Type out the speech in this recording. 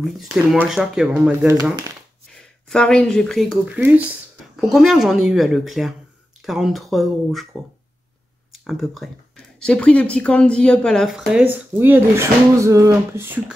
Oui, c'était le moins cher qu'il y avait en magasin. Farine, j'ai pris EcoPlus. Pour combien j'en ai eu à Leclerc? 43 euros, je crois. À peu près. J'ai pris des petits candy up à la fraise. Oui, il y a des choses un peu sucrées.